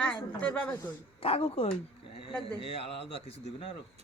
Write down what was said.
তোর বাবা কই? কাকু কই? আলাদা কিছু দেবে না আরো?